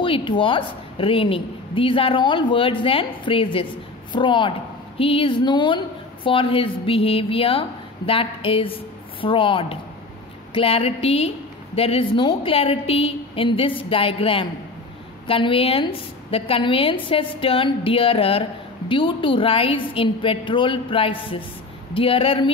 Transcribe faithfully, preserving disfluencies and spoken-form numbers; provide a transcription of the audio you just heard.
It was raining. These are all words and phrases. Fraud. He is known for his behavior, that is fraud. Clarity. There is no clarity in this diagram. Conveyance. The conveyance has turned dearer due to rise in petrol prices. Dearer.